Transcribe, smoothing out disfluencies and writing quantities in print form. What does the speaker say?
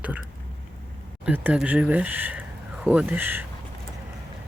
Отак живеш, ходиш.